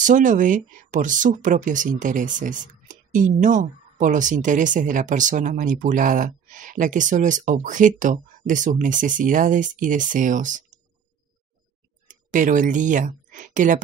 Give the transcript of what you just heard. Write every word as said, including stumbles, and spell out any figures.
Solo ve por sus propios intereses y no por los intereses de la persona manipulada, la que solo es objeto de sus necesidades y deseos. Pero el día que la